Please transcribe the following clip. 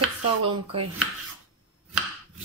Соломкой.